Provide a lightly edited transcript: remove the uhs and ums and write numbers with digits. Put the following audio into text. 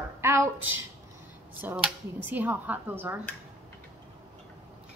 Out. So you can see how hot those are.